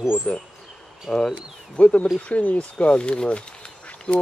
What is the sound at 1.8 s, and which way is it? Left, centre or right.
Speech, left.